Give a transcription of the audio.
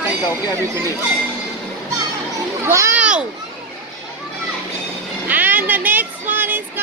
Okay, अभी finish. Wow! And the next one is